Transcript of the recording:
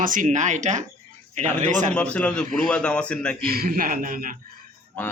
না, এটা আমি তো প্রথম ভাবছিলাম যে বুড়ুয়া দামাসিন নাকি। না না না।